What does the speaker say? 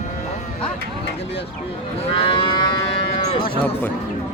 90।